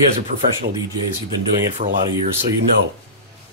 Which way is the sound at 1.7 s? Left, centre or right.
Right.